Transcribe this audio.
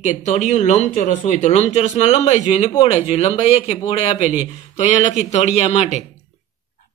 કે તળિયું લંબચોરસ હોય તો લંબચોરસમાં લંબાઈ જોઈએ ને પહોળાઈ જોઈએ. લંબાઈ 1 પહોળાઈ આપેલી, તો અહીંયા લખી તળિયા માટે.